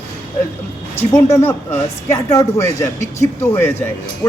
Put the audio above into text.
জীবনটা না স্ক্যাটার্ড হয়ে যায়, বিক্ষিপ্ত হয়ে যায়।